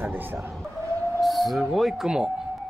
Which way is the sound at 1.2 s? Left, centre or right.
Centre.